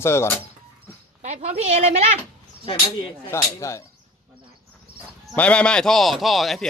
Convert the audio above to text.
เซอร์ก่อน ไปพร้อมพี่เอเลยไหมล่ะ ใช่ไหมพี่ ใช่ใช่ ไม่ท่อไอเสีย